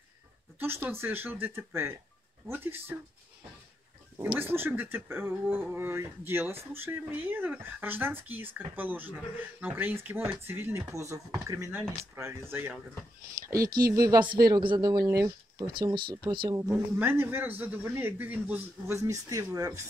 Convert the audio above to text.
За то, что он совершил ДТП. Вот и все. И мы слушаем ДТП, дело слушаем, и гражданский иск, как положено. На українській мові цивільний позов у кримінальній справі заявлено. Який ви вас вирок задовольнив по цьому поводу? У мене вирок задовольнив, якби він возмістив.